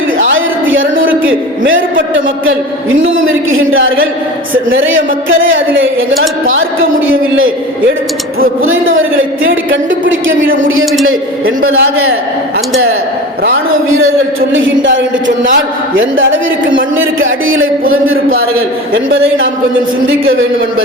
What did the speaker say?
1200க்கு மேற்பட்ட மக்கள் இன்னமும் இருக்கின்றார்கள். நிறைய மக்களை அதிலே எங்களால் பார்க்க முடியவில்லை, புதைந்தவர்களை தேடி கண்டுபிடிக்க முடியவில்லை என்பதாக அந்த இராணுவ வீரர்கள் சொல்லுகின்றார் என்று சொன்னால் எந்த அளவிற்கு மண்ணிற்கு அடியிலே புதைந்திருப்பார்கள் என்பதை நாம் கொஞ்சம் சிந்திக்க வேண்டும்.